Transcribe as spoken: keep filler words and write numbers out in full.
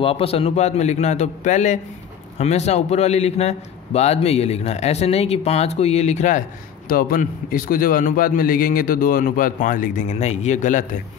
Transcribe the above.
वापस अनुपात में लिखना है तो पहले हमेशा ऊपर वाली लिखना है, बाद में ये लिखना है। ऐसे नहीं कि पाँच को ये लिख रहा है तो अपन इसको जब अनुपात में लिखेंगे तो दो अनुपात पाँच लिख देंगे, नहीं, ये गलत है।